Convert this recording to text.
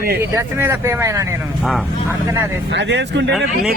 ఈ డ్రెస్ మీద ఫేమ్ అయినా నేను, అందుకనే అది. అది వేసుకుంటేనే.